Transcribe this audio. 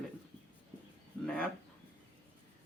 Nap.